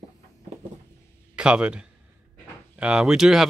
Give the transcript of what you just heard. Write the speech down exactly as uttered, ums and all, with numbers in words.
Covered. Uh, we do have